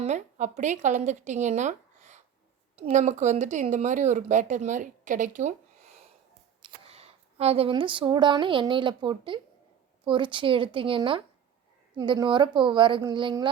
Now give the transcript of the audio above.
அப்படியே கலந்துக்கிட்டிங்கன்னா நமக்கு வந்துட்டு இந்த மாதிரி ஒரு பேட்டர் மாதிரி கிடைக்கும். அதை வந்து சூடான எண்ணெயில் போட்டு பொரித்து எடுத்திங்கன்னா இந்த நுரை வருங்க இல்லைங்களா?